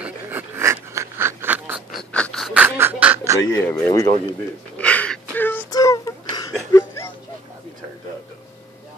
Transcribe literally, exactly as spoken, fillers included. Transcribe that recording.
But yeah, man, we gonna get this. You stupid. I be turned up though.